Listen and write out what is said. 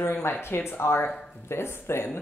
My kids are this thin.